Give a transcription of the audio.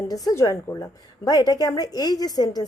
সেন্টেন্সে জয়েন করলাম, বা এটাকে আমরা এই যে সেন্টেন্স।